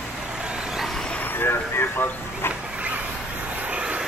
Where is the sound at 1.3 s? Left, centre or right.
Left.